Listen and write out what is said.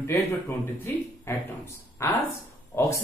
10 to 23 atoms. As oxygen.